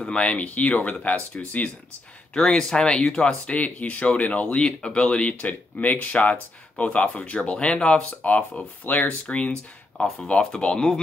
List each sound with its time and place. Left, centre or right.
0.0 s speech: left
2.3 s speech: centre; by 9.1 s left
9.2 s speech: left